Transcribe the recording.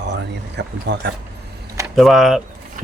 อ๋อ นี่นะครับคุณพ่อครับ แต่ว่า